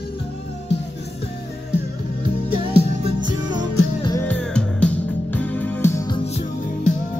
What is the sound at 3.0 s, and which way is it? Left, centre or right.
Music, centre.